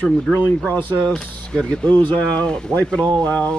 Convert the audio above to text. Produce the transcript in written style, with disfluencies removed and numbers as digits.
From the drilling process, got to get those out, wipe it all out.